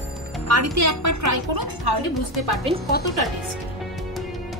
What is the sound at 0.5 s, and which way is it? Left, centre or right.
A woman's voice, right.